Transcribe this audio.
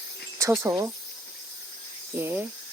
초소, 예.